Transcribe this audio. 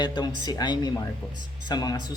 Etong si Imee Marcos sa mga